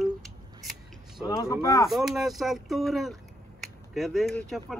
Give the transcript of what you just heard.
Vamos, compa. Sobrevolando las alturas que desde Chaparral.